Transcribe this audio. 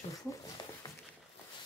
شوفوا.